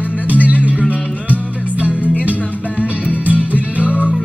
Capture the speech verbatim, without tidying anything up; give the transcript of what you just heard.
That the little girl I love is standing in the back. Below.